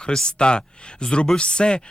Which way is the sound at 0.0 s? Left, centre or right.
Left.